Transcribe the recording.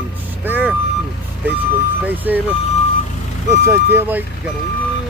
It's spare. It's basically space saver. Left side taillight, you got a little